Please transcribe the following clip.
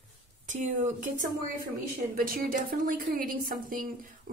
to get some more information, but you're definitely creating something